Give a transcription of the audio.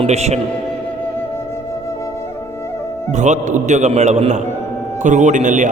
Foundation ಬೃಹತ್ ಉದ್ಯೋಗ ಮೇಳವನ್ನು ಕುರುಗೋಡಿನಲ್ಲಿ.